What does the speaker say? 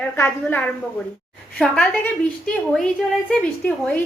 কাজগুলো আরম্ভ করি। সকাল থেকে বৃষ্টি হয়েই চলেছে, বৃষ্টি হয়েই।